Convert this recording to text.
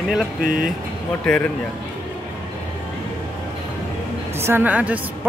Ini lebih modern ya. Di sana ada.